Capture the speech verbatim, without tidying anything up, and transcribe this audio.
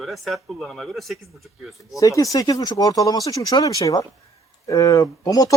Göre, sert kullanıma göre sekiz buçuk diyorsun. sekiz sekiz buçuk ortalaması, çünkü şöyle bir şey var. Ee, bu motor